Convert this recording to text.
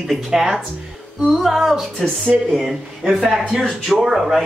The cats love to sit in. In fact, here's Jorah right